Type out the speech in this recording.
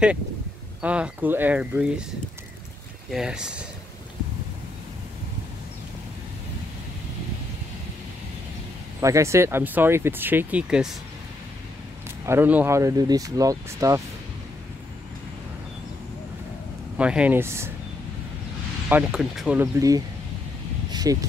Ah, cool air breeze. Yes. Like I said, I'm sorry if it's shaky because I don't know how to do this vlog stuff. My hand is uncontrollably shaky.